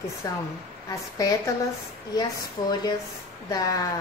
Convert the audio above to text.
Que são as pétalas e as folhas da